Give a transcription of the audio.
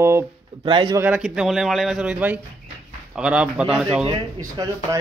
तो प्राइस वगैरह कितने होने वाले हैं वैसे रोहित भाई, अगर आप बताना चाहो तो? इसका जो प्राइस।